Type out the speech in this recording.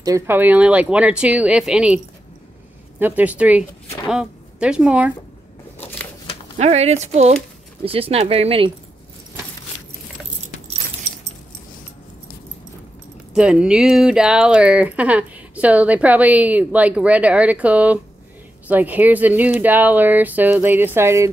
There's probably only like one or two, if any. Nope, there's three. Oh, there's more. All right, it's full. It's just not very many. The new dollar. So they probably like read the article. It's like, here's the new dollar. So they decided